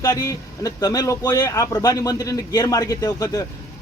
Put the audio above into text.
અને તમે લોકોએ આ પ્રભારી મંત્રીને ગેરમાર્ગે તે વખતે.